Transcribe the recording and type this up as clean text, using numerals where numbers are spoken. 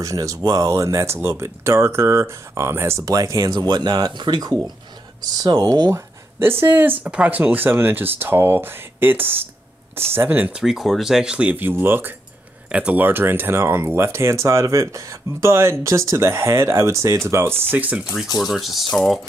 As well, and that's a little bit darker, has the black hands and whatnot. Pretty cool. So this is approximately 7 inches tall. It's 7 3/4 actually if you look at the larger antenna on the left hand side of it, but just to the head I would say it's about 6 3/4 inches tall.